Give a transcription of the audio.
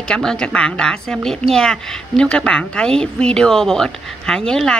Cảm ơn các bạn đã xem clip nha. Nếu các bạn thấy video bổ ích, hãy nhớ like.